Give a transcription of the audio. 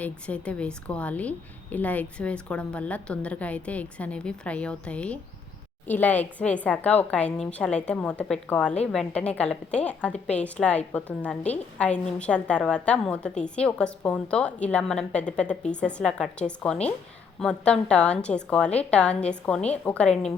Eggs అయితే వేసుకోవాలి. ఇలా ఎగ్స్ వేసుకోవడం వల్ల తొందరగా అయితే ఎగ్స్ అనేవి ఫ్రై అవుతాయి. ఇలా ఎగ్స్ వేసాక ఒక 5 నిమిషాలు అయితే మూత పెట్టుకోవాలి. వెంటనే కలిపితే అది పేస్ట్లా అయిపోతుందండి. 5 నిమిషాల తర్వాత మూత తీసి ఒక స్పూన్తో ఇలా మనం పెద్ద పెద్ద పీసెస్లా కట్ చేసుకొని మొత్తం టర్న్ చేసుకోవాలి. టర్న్ చేసుకొని ఒక 2 నిమిషాలు.